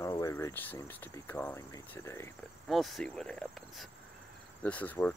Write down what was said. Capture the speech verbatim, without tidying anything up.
Norway Ridge seems to be calling me today, but we'll see what happens. This is working.